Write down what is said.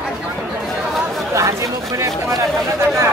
হাসি মুখ করে।